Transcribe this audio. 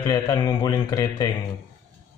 Kelihatan ngumpulin keriting.